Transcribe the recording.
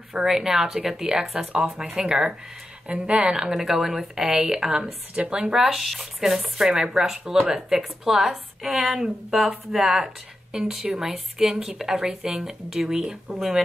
For right now to get the excess off my finger. And then I'm gonna go in with a stippling brush. Just gonna spray my brush with a little bit of Fix Plus and buff that into my skin, keep everything dewy, luminous.